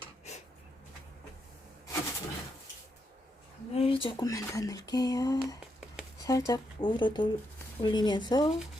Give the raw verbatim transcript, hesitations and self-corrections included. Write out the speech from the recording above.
물 조금만 더 넣을게요. 살짝 위로 돌, 올리면서.